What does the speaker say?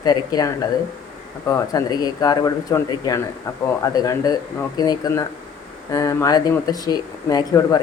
തിരക്കിലാണുള്ളത്. അപ്പോൾ ചന്ദ്രികയെ കാറ് പഠിപ്പിച്ചുകൊണ്ടിരിക്കുകയാണ്. അപ്പോൾ അത് കണ്ട് നോക്കി നിൽക്കുന്ന മാലതി മുത്തശ്ശി മേഘയോട്.